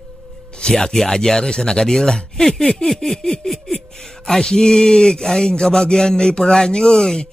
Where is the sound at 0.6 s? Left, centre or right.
Centre.